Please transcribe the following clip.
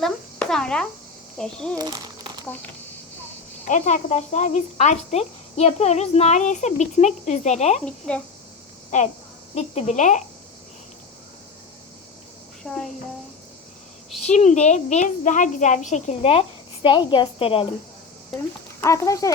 Sonra görüşürüz. Bye. Evet arkadaşlar, biz açtık. Yapıyoruz. Neredeyse bitmek üzere. Bitti. Evet, bitti bile. Şöyle. Şimdi biz daha güzel bir şekilde size gösterelim. Arkadaşlar.